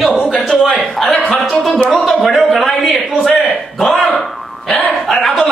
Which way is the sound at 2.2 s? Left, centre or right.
Centre.